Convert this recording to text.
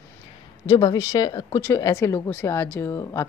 जो भविष्य कुछ ऐसे लोगों से आज आप।